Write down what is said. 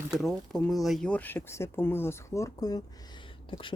Відро, помила йоршик, все помила з хлоркою. Так що.